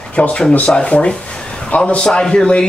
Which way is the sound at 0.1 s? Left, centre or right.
Left.